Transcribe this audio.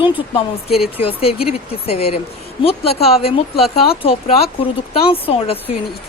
Tutmamamız gerekiyor sevgili bitki severim. Mutlaka ve mutlaka toprağı kuruduktan sonra suyunu